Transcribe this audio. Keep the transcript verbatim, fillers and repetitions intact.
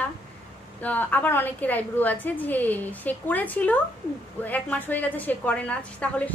আবার অনেকের আইব্রো আছে যে সে করেছিল, এক মাস হয়ে গেছে সে করে না, তাহলে।